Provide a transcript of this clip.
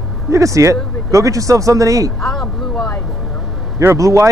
You can see it. Go get yourself something to eat. I'm a blue-eyed. You're a blue-eyed?